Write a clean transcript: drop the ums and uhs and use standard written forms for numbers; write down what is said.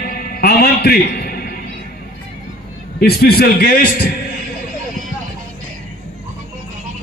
आमंत्रित special guest.